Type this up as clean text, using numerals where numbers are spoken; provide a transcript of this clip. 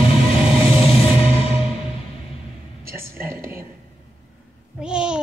Just let it in.